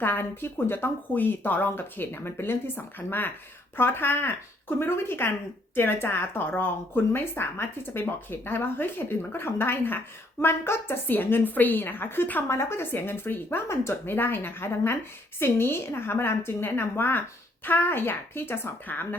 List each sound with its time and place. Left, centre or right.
0.0 s a woman's voice: left